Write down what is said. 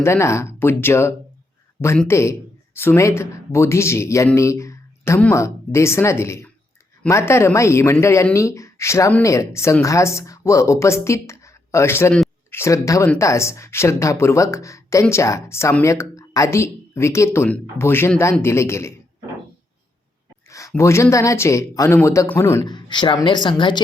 वंदना पूज्य भंते सुमेध बोधीजी यांनी धम्म देसना दिली. माता रमाई मंडळ यांनी श्रामणेर संघास व उपस्थित श्रद्धावंतास श्रद्धापूर्वक त्यांच्या सम्यक आजीविकेतून भोजनदान दिले गेले. भोजनदानाचे अनुमोदक म्हणून श्रामणेर संघाचे.